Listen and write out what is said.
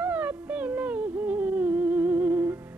नहीं।